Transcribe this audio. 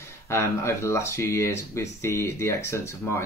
over the last few years with the excellence of Martin.